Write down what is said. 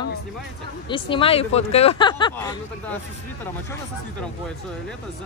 Вы снимаете? Я снимаю и фоткаю. Опа, ну тогда со свитером. А что она со свитером ходит? Что, лето?